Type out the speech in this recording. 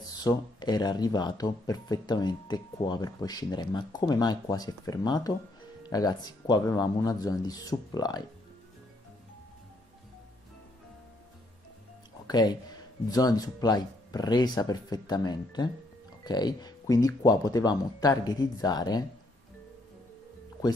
Era arrivato perfettamente qua per poi scendere. Ma come mai qua si è fermato? Ragazzi, qua avevamo una zona di supply, ok? Zona di supply presa perfettamente, ok? Quindi qua potevamo targetizzare.